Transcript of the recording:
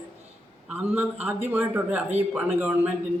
അന്ന് ആദ്യമായിട്ടൊരു അറിയിപ്പാണ് ഗവൺമെൻറ്റിൻ്റെ.